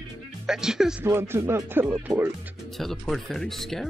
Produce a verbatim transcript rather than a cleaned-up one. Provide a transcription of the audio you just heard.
I just want to not teleport. Teleport very scary.